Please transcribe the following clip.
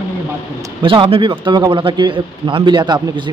ये बात करी। वैसा आपने भी वक्तव्य का बोला था कि एक नाम भी लिया था आपने किसी।